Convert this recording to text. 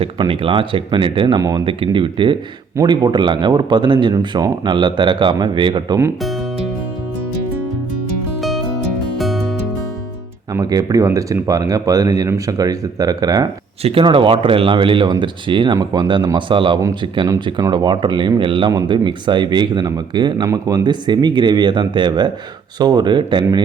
Check பண்ணிக்கலாம். Check பண்ணிவிட்டு நம்ம வந்து கிண்டி விட்டு மூடி போட்டுடலாங்க. ஒரு 15 நிமிஷம் நல்லா திறக்காமல் வேகட்டும். நமக்கு எப்படி வந்துருச்சுன்னு பாருங்கள். 15 நிமிஷம் கழித்து திறக்கிறேன். சிக்கனோட வாட்டர் எல்லாம் வெளியில் வந்துருச்சு. நமக்கு வந்து அந்த மசாலாவும் சிக்கனும் சிக்கனோட வாட்டர்லேயும் எல்லாம் வந்து மிக்ஸ் ஆகி வேகுது. நமக்கு வந்து செமி கிரேவியாக தான் தேவை. ஸோ ஒரு 10 மினிட்ஸ்.